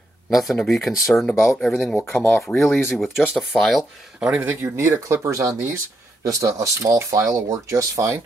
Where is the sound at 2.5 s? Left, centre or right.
Left.